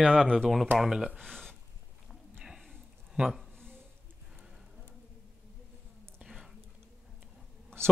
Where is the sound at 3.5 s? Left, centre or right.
Right.